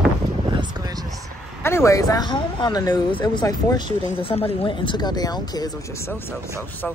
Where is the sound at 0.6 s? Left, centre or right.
Centre.